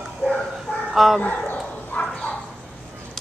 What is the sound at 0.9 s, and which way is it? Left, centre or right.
Speech, centre.